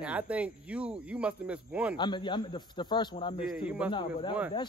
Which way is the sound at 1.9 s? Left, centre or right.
Centre.